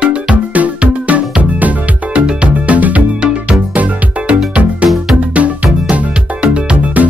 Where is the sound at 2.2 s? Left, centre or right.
Right.